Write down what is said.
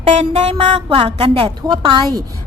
เป็นได้มากกว่ากันแดดทั่วไป